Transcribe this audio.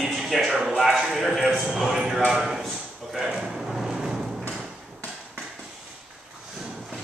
As you can, try to relax your inner hips, load in your outer hips, okay?